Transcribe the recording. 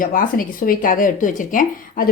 வாசனைக்கு சுவைக்காக எடுத்து வச்சுருக்கேன். அது.